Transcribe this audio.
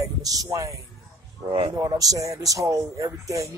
And the swang. Right. You know what I'm saying? This whole everything, you